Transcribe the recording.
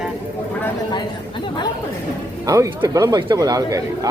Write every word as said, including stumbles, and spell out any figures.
ആ, ഇഷ്ടം വിളമ്പ ഇഷ്ടംപോലെ ആൾക്കാർ.